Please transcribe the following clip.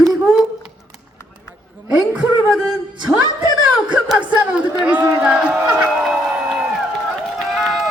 그리고 앵콜을 받은 저한테도 큰 박수 한번 부탁드리겠습니다.